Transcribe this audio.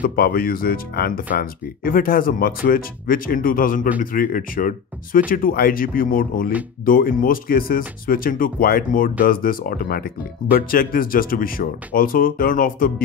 The power usage and the fan speed. If it has a mux switch, which in 2023 it should, switch it to iGPU mode only, though in most cases, switching to quiet mode does this automatically. But check this just to be sure. Also, turn off the